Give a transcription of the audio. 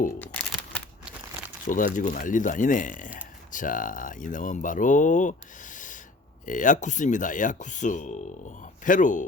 쏟아지고 난리도 아니네. 자, 이놈은 바로 에아쿠스입니다. 에아쿠스 페루.